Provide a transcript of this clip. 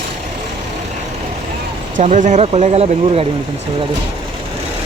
ಚಾಮರಾಜನಗರ, ಕೊಳ್ಳೇಗಾಲ, ಬೆಂಗಳೂರು ಗಾಡಿ ನೋಡಿ ಫ್ರೆಂಡ್ಸ್ ಗಾಡಿ.